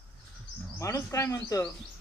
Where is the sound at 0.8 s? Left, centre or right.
Left.